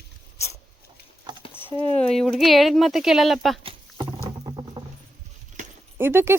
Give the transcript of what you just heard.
ಈ ಹುಡುಗಿ ಹೇಳಿದ ಮತ್ತೆ ಕೇಳಲ್ಲಪ್ಪ. ಇದಕ್ಕೆ.